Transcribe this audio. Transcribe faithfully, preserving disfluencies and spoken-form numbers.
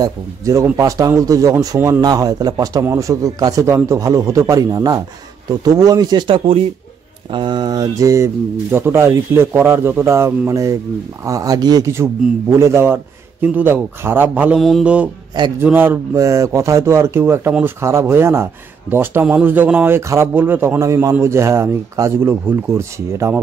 দেখো, যেরকম পাঁচটা আঙুল তো যখন সমান না হয়, তাহলে পাঁচটা মানুষের তো কাছে তো আমি তো ভালো হতে পারি না, না তো তবুও আমি চেষ্টা করি যে যতটা রিপ্লে করার, যতটা মানে আগিয়ে কিছু বলে দেওয়ার। কিন্তু দেখো, খারাপ ভালো মন্দ একজনার কথায় তো আর কেউ একটা মানুষ খারাপ হয়ে যায় না। দশটা মানুষ যখন আমাকে খারাপ বলবে তখন আমি মানবো যে হ্যাঁ, আমি কাজগুলো ভুল করছি, এটা আমার।